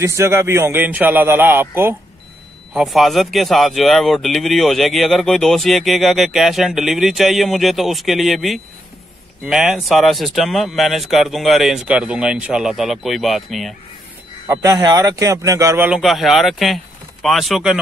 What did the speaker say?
जिस जगह भी होंगे इंशाअल्लाह ताला आपको हिफाजत के साथ जो है वो डिलीवरी हो जाएगी। अगर कोई दोस्त ये कहेगा कि cash on delivery चाहिए मुझे, तो उसके लिए भी मैं सारा सिस्टम मैनेज कर दूंगा, अरेंज कर दूंगा इंशाअल्लाह ताला, कोई बात नहीं है। अपना ख्याल रखें, अपने घर वालों का ख्याल रखें। 500 का।